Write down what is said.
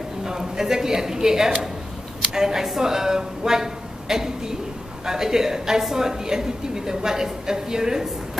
Exactly at 3 a.m. And I saw a white entity. I saw the entity with a white appearance.